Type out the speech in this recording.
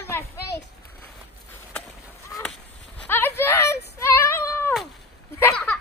My face. I didn't.